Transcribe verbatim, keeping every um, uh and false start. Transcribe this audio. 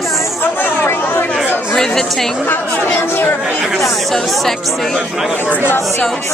Riveting. So sexy. So.